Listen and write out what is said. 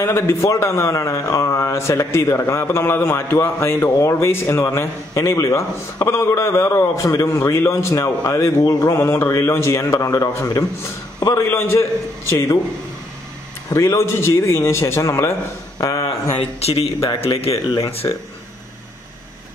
അതിനകത്ത് ഡിഫോൾട്ട് ആണെന്നാണ് സെലക്ട് ചെയ്ത് കിടക്കുന്നത്. അപ്പോൾ നമ്മളത് മാറ്റുക, അതിന്റെ ഓൾവേസ് എന്ന് പറഞ്ഞ് എനേബിൾ ചെയ്യുക. അപ്പോൾ നമുക്കിവിടെ വേറൊരു ഓപ്ഷൻ വരും, റീലോഞ്ച് now. അതായത് ഗൂഗിൾ ക്രോം ഒന്നുകൊണ്ട് റീലോഞ്ച് ചെയ്യാൻ പറഞ്ഞുകൊണ്ട് ഒരു ഓപ്ഷൻ വരും. അപ്പോൾ റീലോഞ്ച് ചെയ്തു. റീലോഞ്ച് ചെയ്ത് കഴിഞ്ഞ ശേഷം നമ്മൾ ഞാൻ ഇച്ചിരി ബാക്കിലേക്ക് ലെൻസ്.